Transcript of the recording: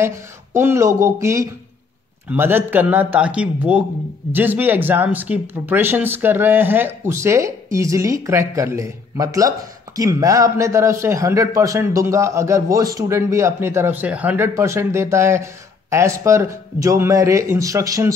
उन लोगों की मदद करना ताकि वो जिस भी एग्ज़ाम्स की प्रिपरेशंस कर रहे हैं उसे ईजिली क्रैक कर ले। मतलब कि मैं अपने तरफ से 100% दूंगा, अगर वो स्टूडेंट भी अपनी तरफ से 100% देता है एज पर जो मेरे इंस्ट्रक्शंस।